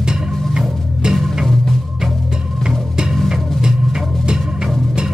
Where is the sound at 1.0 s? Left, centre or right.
Right.